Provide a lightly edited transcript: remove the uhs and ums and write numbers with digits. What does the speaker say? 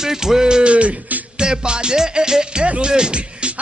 Te parece.